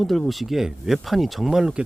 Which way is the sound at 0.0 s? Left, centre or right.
Centre.